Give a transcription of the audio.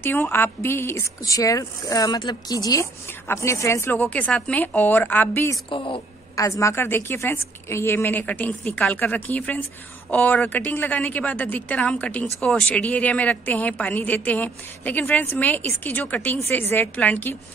हूँ आप भी इसको शेयर मतलब कीजिए अपने फ्रेंड्स लोगों के साथ में, और आप भी इसको आजमा कर देखिए फ्रेंड्स। ये मैंने कटिंग्स निकाल कर रखी है फ्रेंड्स, और कटिंग लगाने के बाद अधिकतर हम कटिंग्स को शेडी एरिया में रखते हैं, पानी देते हैं। लेकिन फ्रेंड्स मैं इसकी जो कटिंग्स है जेड प्लांट की,